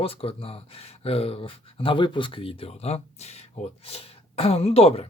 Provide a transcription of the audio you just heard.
Розклад на випуск відео. Да? От. Ну, добре.